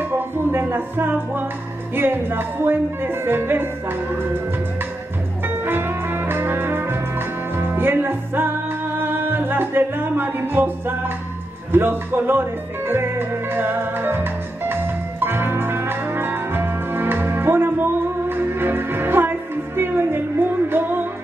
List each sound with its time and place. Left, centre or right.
0.0 s music: right
5.4 s music: right